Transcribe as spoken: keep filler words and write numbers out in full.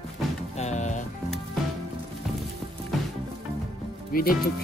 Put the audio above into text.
Uh, we need to.